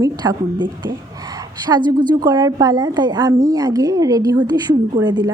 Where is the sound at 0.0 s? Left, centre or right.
Centre.